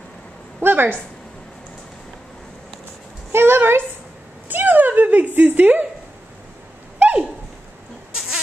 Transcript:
Livers. Hey, Livers. Do you love your big sister? Hey.